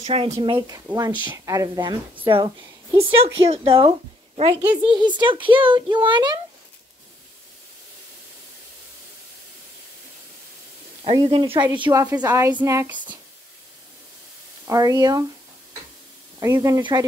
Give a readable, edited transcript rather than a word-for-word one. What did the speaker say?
Trying to make lunch out of them. So he's still cute though. Right, Gizzie? He's still cute. You want him? Are you going to try to chew off his eyes next? Are you? Are you going to try to